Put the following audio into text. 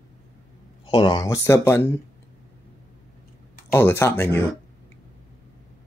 Hold on, what's that button? Oh, the top menu.